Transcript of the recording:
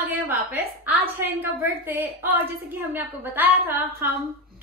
गए वापस। आज है इनका बर्थडे और जैसे कि हमने आपको बताया था हम।